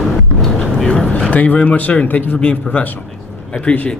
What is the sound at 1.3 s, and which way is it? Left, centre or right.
A man's voice, left.